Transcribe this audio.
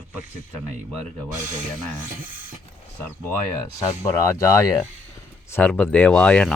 சித்தனை வருக வருக என சர்வாய சர்வராஜாய சர்வதேவாய.